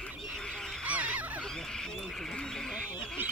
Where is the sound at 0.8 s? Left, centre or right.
Right.